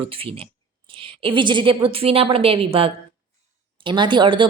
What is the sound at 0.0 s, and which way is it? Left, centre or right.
A woman's voice, right.